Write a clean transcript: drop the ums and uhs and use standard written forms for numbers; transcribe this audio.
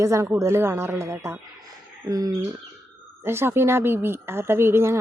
വീഡിയോസാണ് കൂടുതൽ കാണാറുള്ളത് കേട്ടോ. ഷഫീന ബീബി അവരുടെ വീഡിയോ ഞാൻ.